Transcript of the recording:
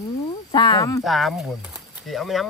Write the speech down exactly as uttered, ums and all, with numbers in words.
สาม สามบุญที่เอามาย้ำ